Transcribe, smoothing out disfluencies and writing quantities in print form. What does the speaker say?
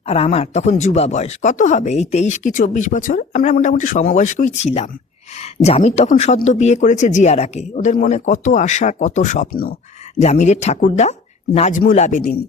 আর আমার তখন যুবা বয়স, কত হবে এই 23 কি 24 বছর, আমরা মোটামুটি সমবয়স্কই ছিলাম। জামির তখন সদ্য বিয়ে করেছে জিয়ারাকে। ওদের মনে কত আশা, কত স্বপ্ন। জামিরের ঠাকুরদা নাজমুল আবেদিন।